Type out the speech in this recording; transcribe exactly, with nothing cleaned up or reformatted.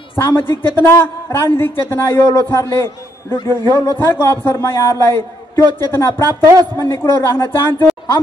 सामाजिक चेतना, राजनीतिक चेतना यो लोछारले यो लोछारको अवसरमा यहाँहरूलाई त्यो चेतना प्राप्त होस् भन्ने कुरो राख्न चाहन्छु।